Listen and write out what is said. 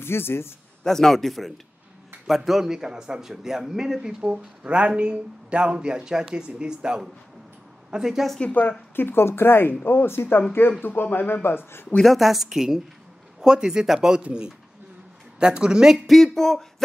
Refuses, that's now different. But don't make an assumption. There are many people running down their churches in this town. And they just keep crying, oh, CITAM came to call my members, without asking, what is it about me that could make people